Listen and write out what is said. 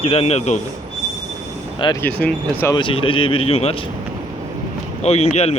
Gidenler de oldu. Herkesin hesaba çekileceği bir gün var. O gün gelmedi.